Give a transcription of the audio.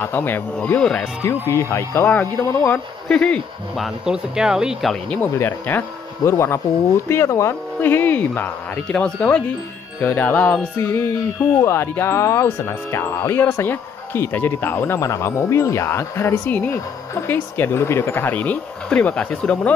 Atau mobil rescue vehicle lagi teman-teman. Hehe, mantul sekali. Kali ini mobil dereknya berwarna putih ya teman. Hehe, mari kita masukkan lagi ke dalam sini. Wadidaw, senang sekali ya rasanya. Kita jadi tahu nama-nama mobil yang ada di sini. Oke, sekian dulu video kakak hari ini. Terima kasih sudah menonton.